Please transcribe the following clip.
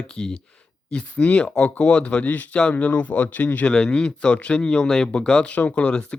Istnieje około 20 milionów odcieni zieleni, co czyni ją najbogatszą kolorystyką.